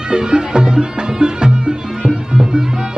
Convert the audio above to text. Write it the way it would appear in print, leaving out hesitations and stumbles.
(no speech)